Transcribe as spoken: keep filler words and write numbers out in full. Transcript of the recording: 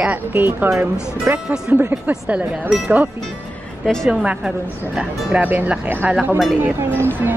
Kay Carms. Breakfast na breakfast talaga with coffee. Tapos yung macarons nila. Grabe ang laki. Akala ko maliit.